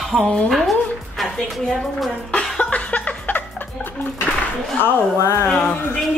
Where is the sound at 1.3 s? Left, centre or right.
Centre.